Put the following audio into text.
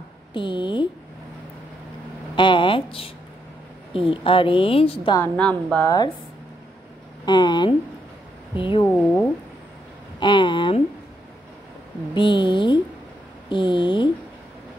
T H E. Arrange the numbers N U M B E.